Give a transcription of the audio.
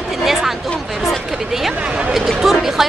الناس عندهم فيروسات كبديه، الدكتور بيخير.